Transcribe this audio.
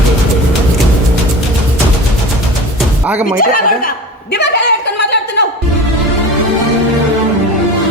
ఆగమ్మా, ఇటు. పిచ్చోడా కొడుకా? దిమాగ్ ఎలా పెట్టుకొని మాట్లాడుతున్నావు?